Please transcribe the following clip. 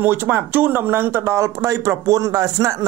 មួយច្បាប់ជូនដំណឹងទៅដល់ប្តីប្រពន្ធដែលស្នាក់។